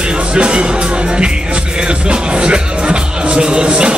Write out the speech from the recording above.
Pieces of the puzzles.